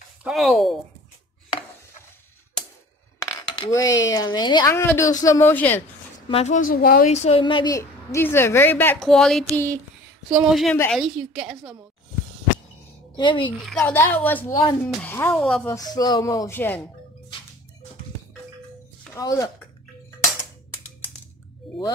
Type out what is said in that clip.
Oh! Wait a minute, I'm gonna do slow motion. My phone's a Huawei, so it might be, these are very bad quality slow motion, but at least you get a slow motion. Here we go. That was one hell of a slow motion. Oh, look.